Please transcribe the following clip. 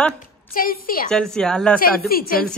Chelsea. അല്ല, Chelsea.